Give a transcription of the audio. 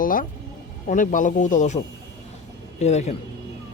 অনেক ভালো কবুতর দর্শক, এই দেখেন।